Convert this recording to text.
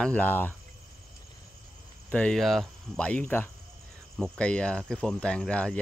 Là T7 chúng ta, một cây cái phôm tàn ra.